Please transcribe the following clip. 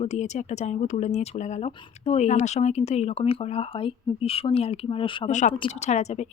দিয়েছে, একটা জামাইবাবু তুলে নিয়ে চলে গেল। তো এই আমার সঙ্গে কিন্তু এইরকমই করা হয়, ভীষণ ইয়ার্কি মারে সবাই, সব কিছু ছাড়া যাবে।